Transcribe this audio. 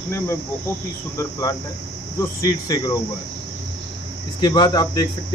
देखने में बहुत ही सुंदर प्लांट है जो सीड से ग्रो हुआ है। इसके बाद आप देख सकते